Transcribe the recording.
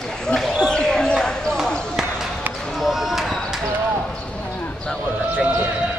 那我来整点。